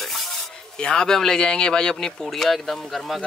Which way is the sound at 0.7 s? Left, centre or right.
Centre.